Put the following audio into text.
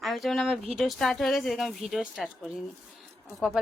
আমি যখন আমার ভিডিও স্টার্ট হয়ে গেছে, আমি ভিডিও স্টার্ট করিনি। কপাল।